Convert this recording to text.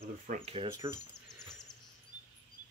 Another front caster.